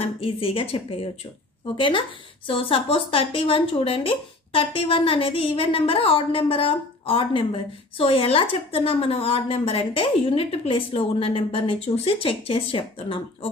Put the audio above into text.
మనం ఈజీగా చెప్పేయచ్చు. ఓకేనా? సో సపోజ్ 31 చూడండి. 31 అనేది even నెంబరా add నెంబరా? Odd number. So ఎలా చెప్తున్నాం మనం ఆడ్ నెంబర్ అంటే యూనిట్ ప్లేస్లో ఉన్న నెంబర్ని చూసి చెక్ చేసి చెప్తున్నాం.